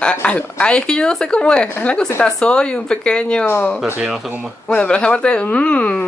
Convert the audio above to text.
Ay, es que yo no sé cómo es. Es la cosita, soy un pequeño. Pero es que yo no sé cómo es. Bueno, pero esa parte de.